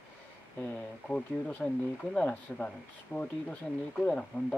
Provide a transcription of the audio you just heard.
高級路線で行くならスバル、スポーティー路線で行くならホンダ。